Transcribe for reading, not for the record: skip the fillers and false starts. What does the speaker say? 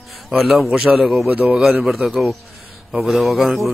او الله هم خوشحاله کو، به دواګانې برته کوو او په دواګانو.